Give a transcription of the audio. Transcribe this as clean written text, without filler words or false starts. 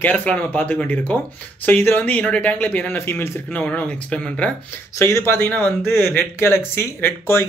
கேர்ஃபுல்லாக நம்ம பார்த்துக்க வேண்டியிருக்கும். ஸோ இதில் வந்து என்னோட டேங்கில் இப்போ என்னென்ன ஃபீமேல்ஸ் இருக்குன்னு ஒன்று நான் எக்ஸ்பிளைன் பண்ணுறேன். ஸோ இது பார்த்தீங்கன்னா வந்து red Galaxy, red கோய்.